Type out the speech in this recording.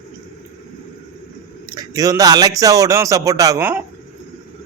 இது வந்து அலெக்சாவோடும் சப்போர்ட் ஆகும்.